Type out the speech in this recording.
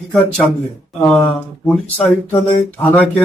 Shrikant Chandre, police आयुक्तालय थाना के।